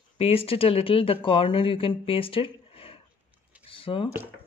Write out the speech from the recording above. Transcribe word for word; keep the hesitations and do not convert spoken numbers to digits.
Paste it a little, the corner you can paste it. So.